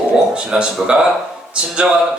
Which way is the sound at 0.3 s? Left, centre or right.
Centre.